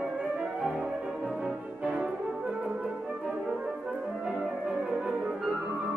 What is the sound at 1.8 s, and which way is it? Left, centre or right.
French horn, centre.